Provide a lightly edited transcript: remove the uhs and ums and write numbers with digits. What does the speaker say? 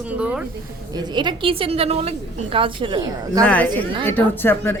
সুন্দর। এই যে এটা কি চেন যেন বলে, গাছের না, এটা হচ্ছে আপনার।